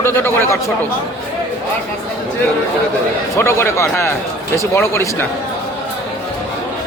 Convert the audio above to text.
ছোট ছোট করে কর, ছোট ছোট করে কর, হ্যাঁ, বেশি বড় করিস না।